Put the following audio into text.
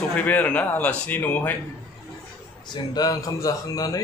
सफैबाय आरोना आलासिनि न'आवहाय। जों दा ओंखाम जाखांनानै।